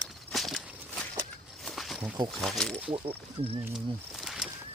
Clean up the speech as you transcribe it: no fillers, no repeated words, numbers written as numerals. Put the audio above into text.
ของขาวๆ โอ้ โอ้ โอ้ นี่ นี่ นี่